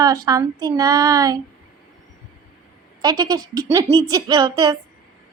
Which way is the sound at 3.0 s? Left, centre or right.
Centre.